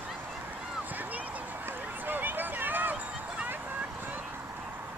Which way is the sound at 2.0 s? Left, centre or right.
Right.